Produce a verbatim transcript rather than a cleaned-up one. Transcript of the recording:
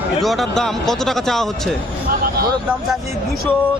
এই জোড়াটার দাম কত টাকা চাওয়া হচ্ছে? গরুর দাম চাচ্ছি দুশো।